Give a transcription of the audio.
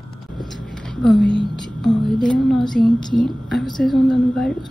Bom, gente, ó, eu dei um nozinho aqui, aí vocês vão dando vários